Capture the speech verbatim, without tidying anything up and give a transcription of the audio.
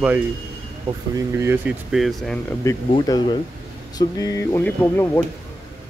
By offering rear seat space and a big boot as well. So the only problem what